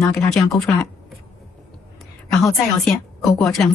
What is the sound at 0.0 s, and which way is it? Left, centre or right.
Speech, centre.